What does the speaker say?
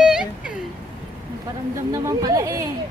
Paramdam naman pala eh.